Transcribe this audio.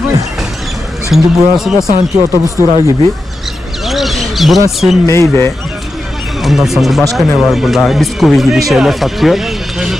Şimdi burası da sanki otobüs durağı gibi. Burası meyve. Ondan sonra başka ne var burada? Bisküvi gibi şeyler satıyor.